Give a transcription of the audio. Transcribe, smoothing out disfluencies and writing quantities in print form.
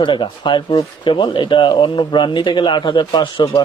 টাকা fire proof কেবল। এটা অন্য ব্র্যান্ড নিতে গেলে 8500 বা।